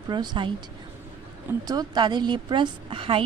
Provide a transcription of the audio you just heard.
লেপ্রোসাইট। তো তাদের লেপ্রাস হাইড।